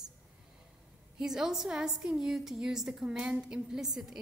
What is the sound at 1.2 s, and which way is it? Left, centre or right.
A woman's voice, centre.